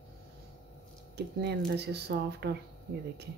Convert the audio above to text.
कितने अंदर से सॉफ्ट, और ये देखें।